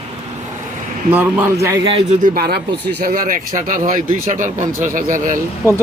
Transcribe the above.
Normal জায়গায় যদি ভাড়া 25,000 এক শাটার হয়, দুই শাটার 50,000 রেল।